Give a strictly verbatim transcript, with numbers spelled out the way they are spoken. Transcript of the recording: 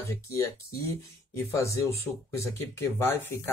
Aqui, aqui e fazer o suco com isso aqui, porque vai ficar.